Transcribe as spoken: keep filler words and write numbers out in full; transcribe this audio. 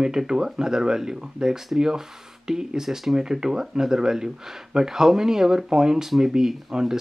To another value. The x three of t is estimated to another value. But how many ever points may be on this